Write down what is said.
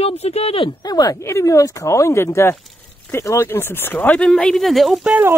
Job's a good one. Anyway, if you'd be most kind and click like and subscribe and maybe the little bell